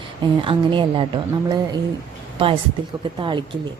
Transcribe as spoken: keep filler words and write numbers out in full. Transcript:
അങ്ങനെയല്ല കേട്ടോ. നമ്മൾ ഈ പായസത്തിലേക്കൊക്കെ താളിക്കില്ലേ.